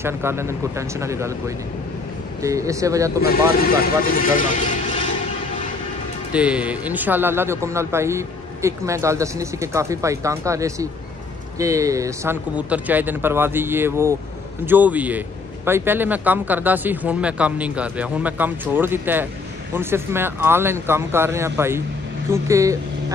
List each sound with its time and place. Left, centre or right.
0.0 s speech: centre
2.4 s speech: centre
3.8 s speech: left
6.3 s speech: centre